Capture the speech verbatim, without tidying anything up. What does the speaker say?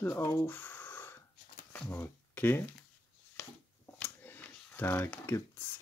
Auf. Okay. Da gibt's